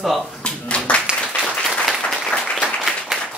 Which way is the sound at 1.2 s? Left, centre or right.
Left.